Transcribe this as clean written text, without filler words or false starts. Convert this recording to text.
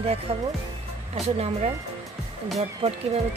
দেখাবো। আসুন আমরা ঝটপট কীভাবে।